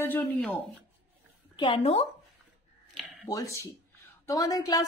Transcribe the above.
প্রয়োজনীয়। কেন বলছি? তোমাদের ক্লাস।